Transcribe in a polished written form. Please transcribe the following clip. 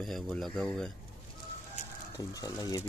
है वो लगा हुआ है, तो इंशाल्लाह ये भी।